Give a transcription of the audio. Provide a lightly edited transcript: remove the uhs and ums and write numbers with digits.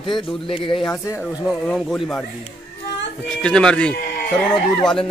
थे, दूध लेके गए यहाँ से और उसमें उन्होंने गोली मार दी। किसने मार दी? सर उन्होंने दूध वाले।